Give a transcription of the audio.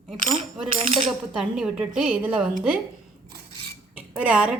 இப்போ ஒரு 2 கப்பு தண்ணி விட்டுட்டு இதில் வந்து ஒரு அரை